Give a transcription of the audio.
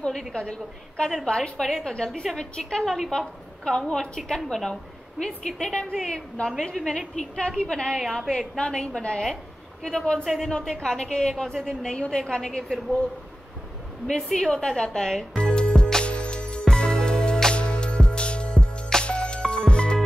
बोल रही थी काजल को, काजल बारिश पड़े तो जल्दी से मैं चिकन लॉलीपॉप खाऊं और चिकन बनाऊं। मीन्स कितने टाइम से नॉनवेज भी मैंने ठीक ठाक ही बनाया है, यहाँ पे इतना नहीं बनाया है क्योंकि तो कौन से दिन होते खाने के, कौन से दिन नहीं होते खाने के, फिर वो मिस ही होता जाता है।